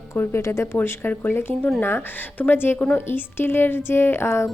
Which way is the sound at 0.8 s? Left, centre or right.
Left.